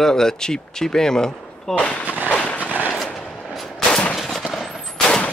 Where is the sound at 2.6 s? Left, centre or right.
Right.